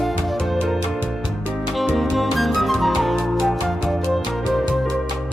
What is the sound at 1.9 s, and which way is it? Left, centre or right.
Music, centre.